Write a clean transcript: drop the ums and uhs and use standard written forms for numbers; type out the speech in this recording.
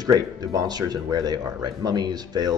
Great, the monsters and where they are, right? Mummies, veils.